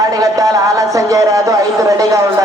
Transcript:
కట్టాలి, ఆలస్యం చేయరాదు. 5 రెడీగా ఉండాలి.